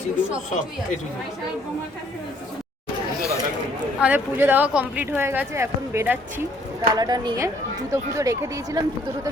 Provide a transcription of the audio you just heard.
সব আমাদের পুজো দেওয়া কমপ্লিট হয়ে গেছে, এখন বেরাচ্ছি ডালাটা নিয়ে। জুতো ফুতো রেখে দিয়েছিলাম, জুতো টুতো।